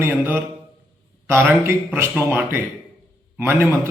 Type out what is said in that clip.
અંદર તારાંકિત પ્રશ્નો માટે માન્ય મંત્રી.